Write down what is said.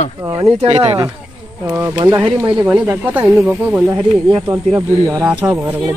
अनि त्यहाँबाट भन्दाखेरि मैले भने कता हिँड्नुभएको भन्दाखेरि यहाँ तलतिर बुढी हराएको छ भनेर।